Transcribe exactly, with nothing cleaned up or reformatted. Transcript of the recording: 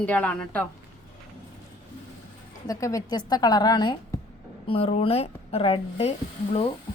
പ്രിന്റുകളാണ് കേട്ടോ. ഇതൊക്കെ വ്യത്യസ്ത കളറാണ്. Maroon, red, blue.